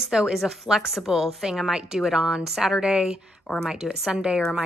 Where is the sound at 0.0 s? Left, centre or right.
Centre.